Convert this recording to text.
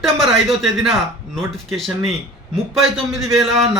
September 5వ తేదీన నోటిఫికేషన్ని 39,000.